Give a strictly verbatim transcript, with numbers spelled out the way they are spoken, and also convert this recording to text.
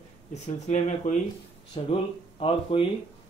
इस सिलसिले में कोई शेड्यूल और कोई।